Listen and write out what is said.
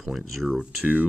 0.02.